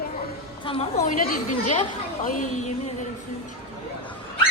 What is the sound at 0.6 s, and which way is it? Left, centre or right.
A child's voice, centre.